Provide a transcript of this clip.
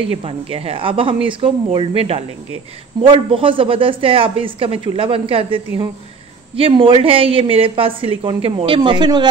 ये बन गया है। अब हम इसको मोल्ड में डालेंगे। मोल्ड बहुत ज़बरदस्त है। अब इसका मैं चूल्हा बंद कर देती हूँ। ये मोल्ड है, ये मेरे पास सिलिकॉन के मोल्ड। ये मफिन वगैरह।